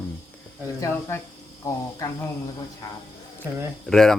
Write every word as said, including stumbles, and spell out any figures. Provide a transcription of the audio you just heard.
เออ เจ้าก็ก่อกั้นห้องแล้วก็ฉาบ ใช่ไหม เรือดำ